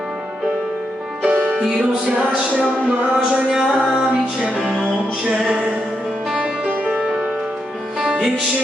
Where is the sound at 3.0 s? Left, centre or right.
Right.